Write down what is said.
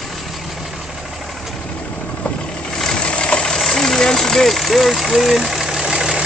See the engine bay, very clean.